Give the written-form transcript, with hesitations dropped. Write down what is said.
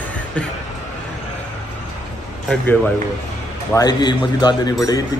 थक गए भाई वो। भाई की हिम्मत की दाद देनी पड़ेगी।